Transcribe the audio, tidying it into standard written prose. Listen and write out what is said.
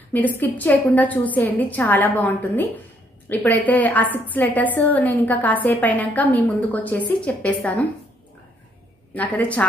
మీరు స్కిప్ చేయకుండా చూసేయండి, చాలా బాగుంటుంది. ఇప్పుడైతే ఆ 6 లెటర్స్ నేను ఇంకా కాసేపు అయినాక మీ ముందుకు వచ్చేసి చెప్పేస్తాను. నాకైతే చాలా.